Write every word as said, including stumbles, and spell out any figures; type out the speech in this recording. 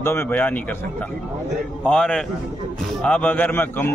में बयान नहीं कर सकता। और अब अगर मैं कम।